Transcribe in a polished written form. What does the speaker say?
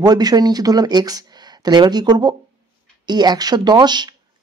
উভয় বিষয় নিচে ধরলাম এক্স। তাহলে এবার কি করব, এই 110।